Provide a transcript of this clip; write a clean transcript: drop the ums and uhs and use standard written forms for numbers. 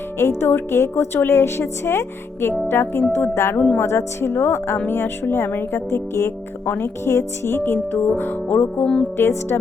এই তো ওর কেকও চলে এসেছে। কেকটা কিন্তু দারুণ মজা ছিল। আমি আসলে আমেরিকাতে কেক অনেক খেয়েছি, কিন্তু ওরকম টেস্ট।